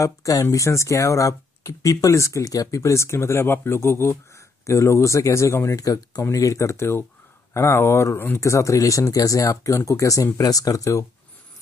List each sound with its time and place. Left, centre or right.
0.0 s speech: left